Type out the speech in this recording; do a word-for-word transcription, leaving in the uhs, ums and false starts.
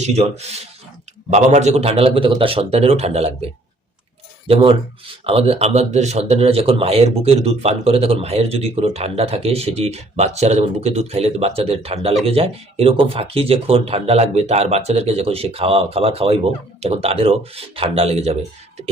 Season. বাবা মার যখন ঠান্ডা লাগবে তখন তার সন্তানেরও ঠান্ডা লাগবে। যেমন আমাদের আমাদের সন্তানেরা যখন মায়ের বুকের দুধ পান করে তখন মায়ের যদি কোনো ঠান্ডা থাকে, সেটি বাচ্চারা যেমন বুকের দুধ খাইলে তো বাচ্চাদের ঠান্ডা লেগে যায়, এরকম পাখি যখন ঠান্ডা লাগবে তার বাচ্চাদেরকে যখন সে খাওয়া খাবার খাওয়াইব তখন তাদেরও ঠান্ডা লেগে যাবে।